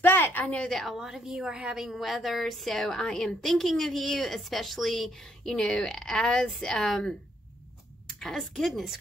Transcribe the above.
But I know that a lot of you are having weather, so I am thinking of you, especially, you know, as goodness